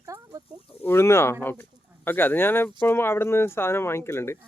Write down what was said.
വെക്കും. ഉഴുന്ന്. ആ, ഓക്കെ ഓക്കെ. അത് ഞാൻ എപ്പോഴും അവിടെ നിന്ന് സാധനം വാങ്ങിക്കലുണ്ട്.